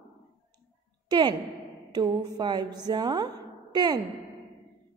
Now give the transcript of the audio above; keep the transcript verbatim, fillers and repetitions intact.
ten. Two fives are ten.